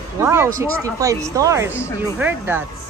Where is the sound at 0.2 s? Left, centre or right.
Centre.